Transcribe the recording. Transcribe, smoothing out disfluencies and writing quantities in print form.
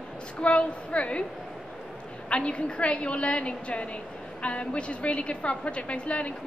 Scroll through and you can create your learning journey, which is really good for our project-based learning.